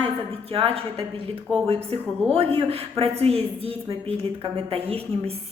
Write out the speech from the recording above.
Дитячою та підлітковою психологією, працює з дітьми, підлітками та їхніми